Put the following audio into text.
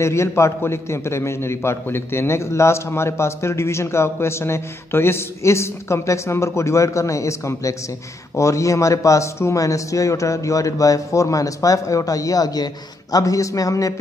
Real part को लिखते हैं, फिर इमेजिनरी पार्ट को लिखते हैं। नेक्स्ट लास्ट हमारे पास फिर डिवीजन का क्वेश्चन है, तो इस कॉम्प्लेक्स नंबर को डिवाइड करना है इस कॉम्प्लेक्स से, और ये हमारे पास 2 - 3 iota divided by 4 - 5 iota ये आ गया है। अब इसमें हमने